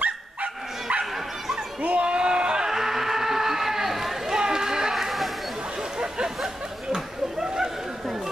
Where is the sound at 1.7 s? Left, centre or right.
Right.